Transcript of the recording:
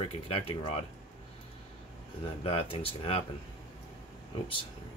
Freaking connecting rod. And then bad things can happen. Oops.